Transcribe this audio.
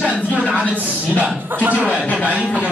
扇子又拿着旗的，就这位，对，白衣服的。